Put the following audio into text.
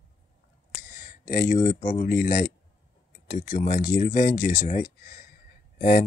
Then you will probably like Tokyo Manji Revengers, right? And